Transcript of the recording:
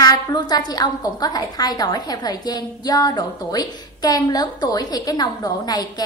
Glutathione cũng có thể thay đổi theo thời gian do độ tuổi. Càng lớn tuổi thì cái nồng độ này càng